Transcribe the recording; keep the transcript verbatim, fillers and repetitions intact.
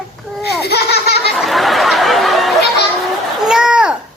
เพื่อน No.